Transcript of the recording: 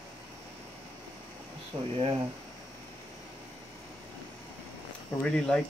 So yeah, I really like